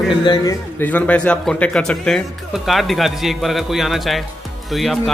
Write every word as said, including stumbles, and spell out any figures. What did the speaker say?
मिल जाएंगे। रिजवान भाई से आप कांटेक्ट कर सकते हैं। तो कार्ड दिखा दीजिए एक बार, अगर कोई आना चाहे तो ये आप।